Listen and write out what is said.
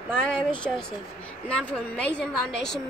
My name is Joseph, and I'm from Amazing Foundation.